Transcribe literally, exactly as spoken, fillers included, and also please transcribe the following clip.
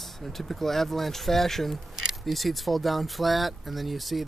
In typical Avalanche fashion, these seats fold down flat, and then you see